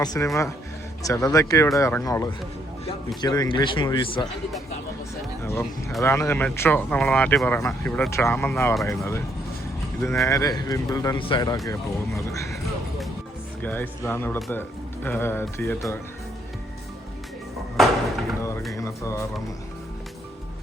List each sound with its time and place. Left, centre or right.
0.0 s speech: centre
5.4 s music: centre
6.0 s speech: centre
10.2 s speech: centre
13.6 s speech: centre
17.7 s a sound: centre
18.7 s speech: centre